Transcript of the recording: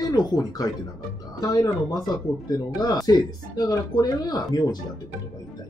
の方に書いてなかった。平政子ってのが姓です。だからこれは名字だってことが言いたい。